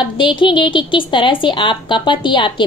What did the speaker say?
अब देखेंगे कि किस तरह से आपका पति आपके